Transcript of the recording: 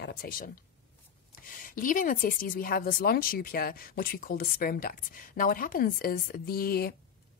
Adaptation. Leaving the testes, we have this long tube here, which we call the sperm duct. Now what happens is the